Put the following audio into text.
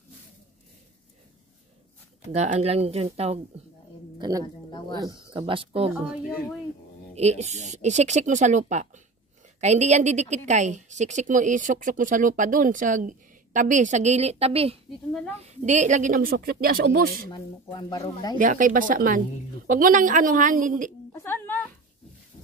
Tagaan lang yung tawag. Kanag kabaskog. Isiksik mo sa lupa. Kaya hindi yan didikit kay. Siksik mo, isuksok mo sa lupa doon sa tabi, sa gilid, tabi. Dito na lang. Di, lagi na mo suksok. Di sa ubos. Man mo kuan barog day. Di kay basa man. Wag mo nang anuhan, hindi. Asaan ma?